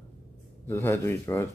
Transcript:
This had to be drugs.